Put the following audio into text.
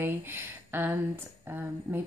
And maybe.